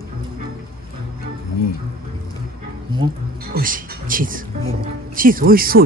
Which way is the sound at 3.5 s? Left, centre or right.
Right.